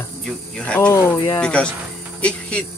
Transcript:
You have to hold. Because if he